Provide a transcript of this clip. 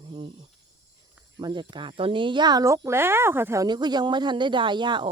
นี่ บรรยากาศตอนนี้หญ้ารกแล้วค่ะ แถวนี้ก็ยังไม่ทันได้ดายหญ้าออก